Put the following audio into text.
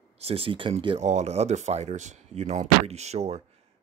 Since he couldn't get all the other fighters, you know, I'm pretty sure.